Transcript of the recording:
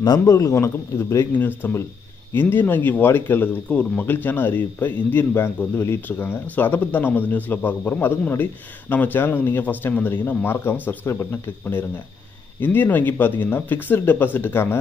நண்பர்களுக்கு வணக்கம். இது பிரேக்கிங் நியூஸ் தமிழ். இந்தியன் வங்கி வாடிக்கையாளர்களுக்கு ஒரு மகிழ்ச்சியான அறிவிப்பை இந்தியன் பேங்க் வந்து வெளியிட்டிருக்காங்க. ஸோ அதை பற்றி தான் நம்ம இந்த நியூஸில் பார்க்க போகிறோம். அதுக்கு முன்னாடி நம்ம சேனலுக்கு நீங்கள் ஃபஸ்ட் டைம் வந்துருக்கீங்கன்னா மறக்காமல் சப்ஸ்கிரைப் பட்டனை கிளிக் பண்ணிடுங்க. இந்தியன் வங்கி பார்த்தீங்கன்னா ஃபிக்ஸ்டு டெபாசிட்டுக்கான